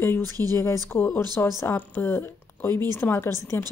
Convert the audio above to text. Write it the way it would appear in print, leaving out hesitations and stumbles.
Use कीजिएगा इसको। और सॉस आप कोई भी इस्तेमाल कर सकते हैं।